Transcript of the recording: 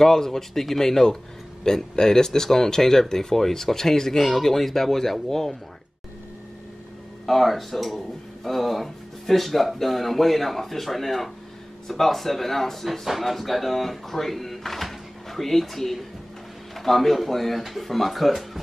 Regardless of what you think you may know, but hey, this gonna change everything for you. It's gonna change the game. Go get one of these bad boys at Walmart. All right, so the fish got done. I'm weighing out my fish right now. It's about 7 ounces, and I just got done creating my meal plan for my cut.